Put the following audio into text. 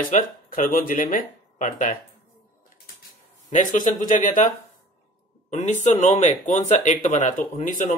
खरगोन जिले में पड़ता है। नेक्स्ट क्वेश्चन पूछा गया था 1909 में कौन सा एक्ट बना? तो 1909